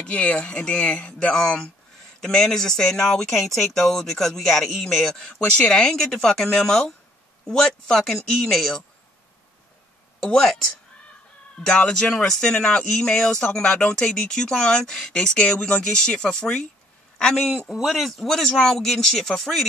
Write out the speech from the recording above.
Yeah, and then the manager said, no, we can't take those because we got an email. Well, shit, I ain't get the fucking memo. What fucking email? What? Dollar General sending out emails talking about don't take these coupons. They scared we gonna get shit for free. I mean, what is wrong with getting shit for free?